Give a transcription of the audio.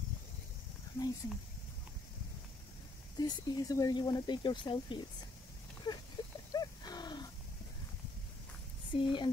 Amazing. This is where you want to take your selfies. See, and